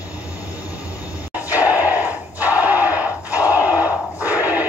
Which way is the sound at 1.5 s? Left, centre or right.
Right.